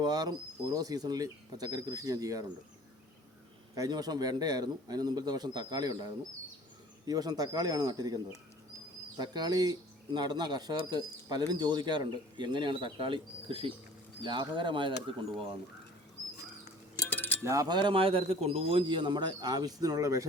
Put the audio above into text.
മിക്കവാറും ഓരോ സീസണിൽ പച്ചക്കറി കൃഷി ഞാൻ ചെയ്യാറുണ്ട്. കഴിഞ്ഞ വർഷം വെണ്ടയായിരുന്നു, അതിന് മുമ്പിലത്തെ വർഷം തക്കാളി ഉണ്ടായിരുന്നു. ഈ വർഷം തക്കാളിയാണ് നട്ടിരിക്കുന്നത്. തക്കാളി നടുന്ന കർഷകർക്ക് പലരും ചോദിക്കാറുണ്ട്, എങ്ങനെയാണ് തക്കാളി കൃഷി ലാഭകരമായ തരത്തിൽ കൊണ്ടുപോകാമെന്ന്. ലാഭകരമായ തരത്തിൽ കൊണ്ടുപോവുകയും ചെയ്യാം, നമ്മുടെ ആവശ്യത്തിനുള്ള വിഷ.